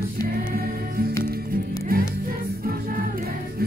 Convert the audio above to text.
Się. Lecz przez pożar.